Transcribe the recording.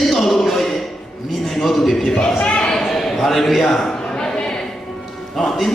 တော်လို့ပြောရင်မြင်နိုင်သောသူတွေဖြစ်ပါစေ။ဟာလေလုယာ။နော်အသင်း။